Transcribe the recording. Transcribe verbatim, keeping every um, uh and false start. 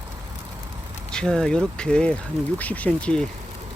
자, 요렇게 한 육십 센티미터.